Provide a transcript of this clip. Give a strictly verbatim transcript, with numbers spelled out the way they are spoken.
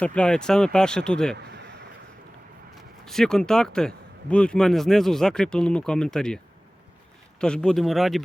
Потрапляють саме перше туди. Всі контакти будуть в мене знизу в закріпленому коментарі. Тож будемо раді.